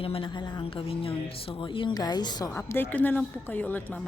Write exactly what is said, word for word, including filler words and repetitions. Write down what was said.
Naman na kailangan gawin yun. So, yun guys. So, update ko na lang po kayo ulit mamaya.